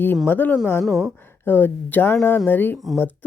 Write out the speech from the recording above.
ಈ ಮೊದಲು ನಾನು ಜಾಣ ನರಿ ಮತ್ತು.